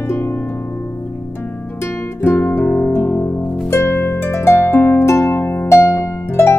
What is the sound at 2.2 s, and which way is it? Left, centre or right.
Music, left.